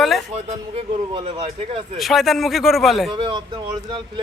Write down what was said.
বলে? শয়তান মুখে গরু বলে ভাই, ঠিক আছে? শয়তানমুখী গরু বলে। তবে আপনার অরিজিনাল।